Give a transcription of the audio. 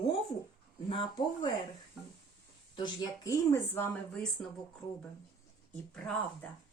Мову на поверхню. Тож який ми з вами висновок робимо? І правда,